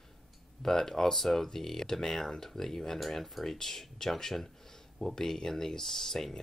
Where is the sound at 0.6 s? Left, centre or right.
Centre.